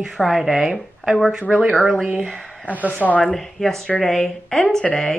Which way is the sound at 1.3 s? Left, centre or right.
Centre.